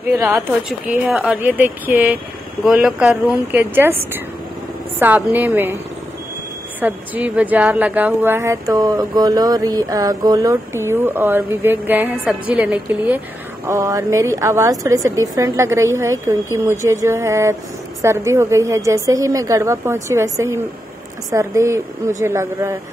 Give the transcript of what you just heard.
अभी रात हो चुकी है और ये देखिए गोलो का रूम के जस्ट सामने में सब्जी बाजार लगा हुआ है। तो गोलो, टीयू और विवेक गए हैं सब्जी लेने के लिए। और मेरी आवाज़ थोड़ी सी डिफरेंट लग रही है क्योंकि मुझे जो है सर्दी हो गई है। जैसे ही मैं गढ़वा पहुंची वैसे ही सर्दी मुझे लग रहा है।